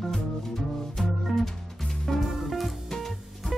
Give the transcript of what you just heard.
(no speech)